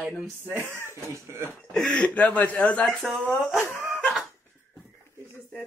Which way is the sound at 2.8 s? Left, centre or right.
Centre.